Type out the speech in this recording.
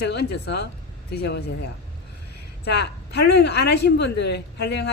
얹어서 드셔보세요. 자, 팔로잉 안 하신 분들 팔로잉.